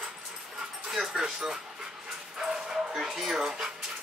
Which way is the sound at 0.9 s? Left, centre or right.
Centre.